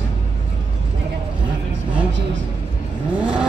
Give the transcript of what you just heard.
One of our platinum sponsors.